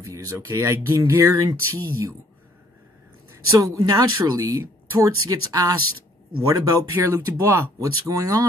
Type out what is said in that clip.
Interviews, okay? I can guarantee you. So, naturally, Torts gets asked, what about Pierre-Luc Dubois? What's going on?